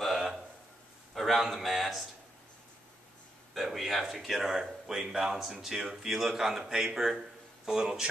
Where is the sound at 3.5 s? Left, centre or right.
Centre.